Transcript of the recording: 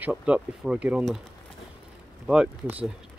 Chopped up before I get on the boat because the